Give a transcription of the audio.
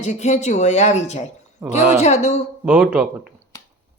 જે ખેંચ્યું હોય આવી જાય. કેવું જાદુ! બહુ ટોપ હતું.